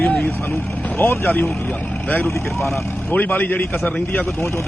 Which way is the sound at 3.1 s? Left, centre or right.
Left.